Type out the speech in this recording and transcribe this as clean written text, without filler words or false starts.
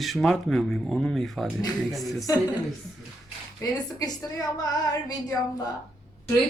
Şımartmıyor muyum? Onu mu ifade etmek istiyorsun? Ne demek istiyorsun? Beni sıkıştırıyorlar videomda. Şurayı.